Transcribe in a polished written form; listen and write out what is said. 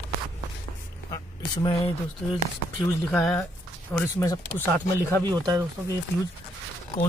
इसमें दोस्तों फ्यूज़ लिखा है और इसमें सब कुछ साथ में लिखा भी होता है दोस्तों कि ये फ्यूज़ कौन।